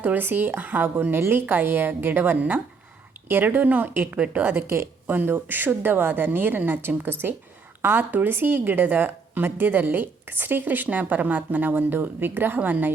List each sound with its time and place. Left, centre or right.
0.0 s speech: right